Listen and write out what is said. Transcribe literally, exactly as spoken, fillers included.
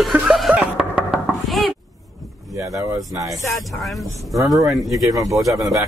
Hey. Yeah, that was nice. Sad times. Remember when you gave him a blowjob in the back?